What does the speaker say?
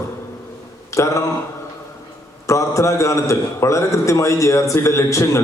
കാരണം പ്രാർത്ഥനാ ഗാനത്തിൽ വളരെ കൃത്യമായി JRCയുടെ ലക്ഷ്യങ്ങൾ.